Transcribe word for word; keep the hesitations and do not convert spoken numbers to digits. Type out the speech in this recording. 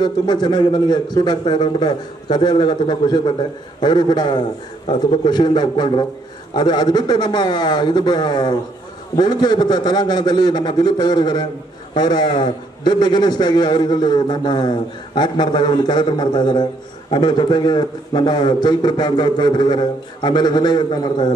ತುಂಬ ಚೆನ್ನಾಗಿ ನನಗೆ ಸೂಟ್ ಆಗ್ತಾ ಇದೆ ಅಂದ್ಬಿಟ್ಟು ಕಥೆ ಹೇಳಿದಾಗ ತುಂಬ ಖುಷಿ ಪಟ್ಟೆ. ಅವರು ಕೂಡ ತುಂಬ ಖುಷಿಯಿಂದ ಒಪ್ಕೊಂಡ್ರು. ಅದು ಅದು ಬಿಟ್ಟು ನಮ್ಮ ಇದು ಬ ಮುಳುಕೆ ತೆಲಂಗಾಣದಲ್ಲಿ ನಮ್ಮ ದಿಲೀಪ್ ಅಯ್ಯವರು ಇದ್ದಾರೆ. ಅವರ ಡೆಡ್ ಎಗೆನಿಸ್ಟ್ ಆಗಿ ಅವರು ಇದರಲ್ಲಿ ನಮ್ಮ ಆ್ಯಕ್ಟ್ ಮಾಡ್ತಾ ಇದ್ದಾರೆ, ಒಂದು ಕ್ಯಾರೆಕ್ಟರ್ ಮಾಡ್ತಾ ಇದ್ದಾರೆ. ಆಮೇಲೆ ಜೊತೆಗೆ ನಮ್ಮ ಜೈ ಕೃಪಾ ಅಂತ ಒಬ್ರು ಇದ್ದಾರೆ. ಆಮೇಲೆ ವಿನಯ್ ಅಂತ ಮಾಡ್ತಾ ಇದ್ದಾರೆ.